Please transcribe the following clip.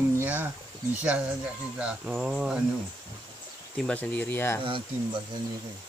Bisa saja kita timba sendiri ya. Timba sendiri.